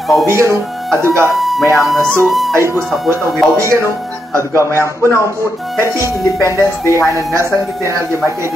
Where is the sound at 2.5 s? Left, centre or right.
Right.